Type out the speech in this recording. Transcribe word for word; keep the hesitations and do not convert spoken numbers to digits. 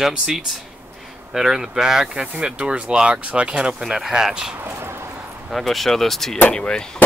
Jump seats that are in the back. I think that door's locked, so I can't open that hatch. I'll go show those to you anyway.